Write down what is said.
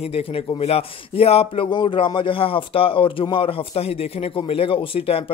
देखने को मिला। ये आप लोगों को ड्रामा जो है हफ्ता और जुमा और हफ्ता ही देखने को मिलेगा, उसी टाइम पर।